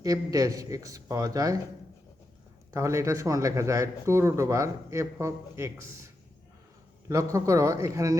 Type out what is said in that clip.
F dash x পাওয়া যায়। তাহলে এটা সমান লেখা যায় two root over f of x। লক্ষ্য করো, এখানে।